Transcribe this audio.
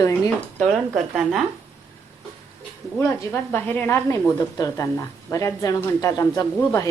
तळण करताना गूळ अजिबात बाहेर येणार नाही मोदक तळताना. बऱ्याच जण म्हणतात आमचा गूळ बाहेर.